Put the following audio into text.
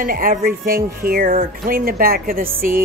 Everything here, clean the back of the seat.